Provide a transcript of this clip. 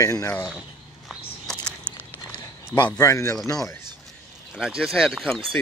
In Mount Vernon, Illinois. And I just had to come and see.